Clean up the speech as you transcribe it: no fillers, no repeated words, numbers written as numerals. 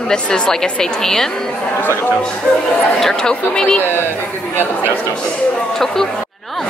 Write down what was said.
This is like a seitan. Looks like a tofu. Or tofu maybe? Yeah, looks like tofu. Tofu? I know.